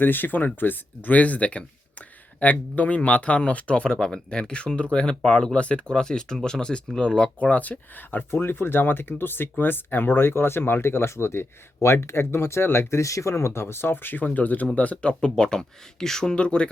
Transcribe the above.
শিফনের dress dress দেখেন, একদমই মাথা নষ্ট অফারে পাবেন। দেখেন কি সুন্দর করে এখানে পার্লগুলো সেট করা আছে, স্টোন বসানো আছে, স্টোনগুলো লক করা আছে। আর ফুললি ফুল জামাতে কিন্তু সিকোয়েন্স এমব্রয়ডারি করা আছে মাল্টি কালার সুতো দিয়ে। হোয়াইট একদম হচ্ছে লাক্সারি শিফনের মধ্যে হবে, সফট শিফন জর্জেটের মধ্যে আছে, top to bottom কি সুন্দর করে।